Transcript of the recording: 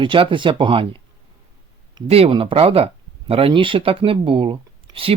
Зустрічатися погані. Дивно, правда? Раніше так не було. Всі